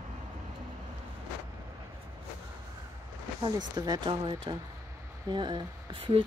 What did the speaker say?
Herrlichste Wetter heute. Ja, gefühlt.